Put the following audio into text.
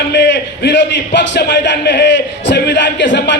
में, विरोधी पक्ष मैदान में है। संविधान के सम्मान।